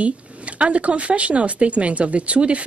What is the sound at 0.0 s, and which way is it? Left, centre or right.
A woman's voice, right.